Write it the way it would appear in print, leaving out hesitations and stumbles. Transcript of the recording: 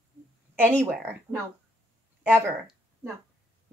Anywhere? No. Ever? No.